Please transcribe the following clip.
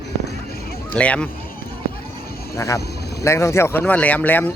แหลม นะครับแหล่งท่องเที่ยวเขาว่าแหลมแหลม